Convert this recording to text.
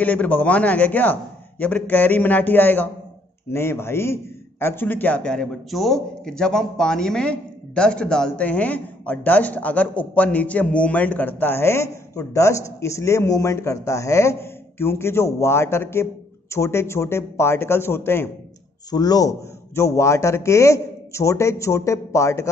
के लिए फिर भगवान आएगा क्या, या फिर कैरी मिनाटी आएगा? नहीं भाई, एक्चुअली क्या प्यारे बच्चों कि जब हम पानी में डस्ट डालते हैं और डस्ट अगर ऊपर नीचे मूवमेंट करता है तो डस्ट इसलिए मूवमेंट करता है क्योंकि जो वाटर के छोटे छोटे पार्टिकल्स होते हैं, सुन लो, जो वाटर के छोटे छोटे पार्टिकल।